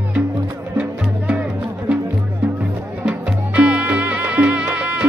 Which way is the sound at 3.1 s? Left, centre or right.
Centre.